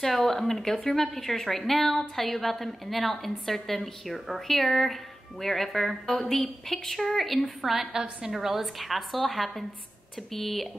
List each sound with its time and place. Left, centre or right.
0.0 s a woman's voice: centre
7.9 s a woman's voice: right
8.3 s a woman's voice: centre